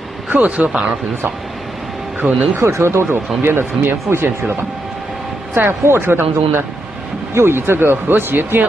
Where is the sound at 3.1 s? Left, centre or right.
Right.